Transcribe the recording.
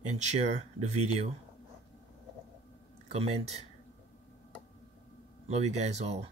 And share the video. Comment. Love you guys all.